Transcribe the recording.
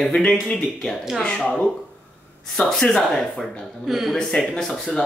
Evidently दिख के आता है कि शाहरुख सबसे ज्यादा एफर्ट डालता है, मतलब पूरे सेट में सबसे ज्यादा।